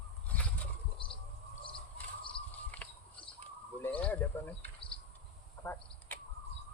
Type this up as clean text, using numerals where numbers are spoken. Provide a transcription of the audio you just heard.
ดูแล้วเดี๋ยวแป๊บนึง